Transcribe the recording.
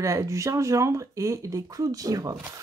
Du gingembre et des clous de girofle.